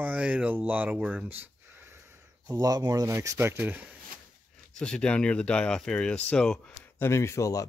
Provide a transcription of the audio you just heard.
Quite a lot of worms, a lot more than I expected, especially down near the die-off area. So that made me feel a lot